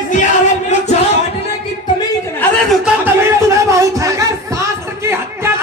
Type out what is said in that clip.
ये आरोप रुक जाओ। बांटने की तमीज नहीं। अरे रुको, तमीज तुम्हें बहुत है। अगर शास्त्र की हत्या।